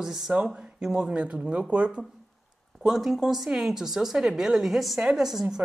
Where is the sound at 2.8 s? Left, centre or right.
Centre.